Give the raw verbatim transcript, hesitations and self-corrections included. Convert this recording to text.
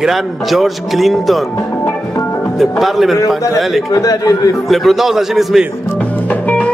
Gran George Clinton de Parliament Funkadelic. Le preguntamos a Jimmy Smith.